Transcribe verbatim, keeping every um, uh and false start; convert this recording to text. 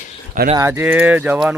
અને આજે જવાનું.